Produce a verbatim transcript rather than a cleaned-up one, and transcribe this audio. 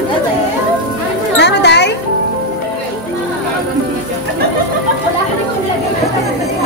Nano, Day?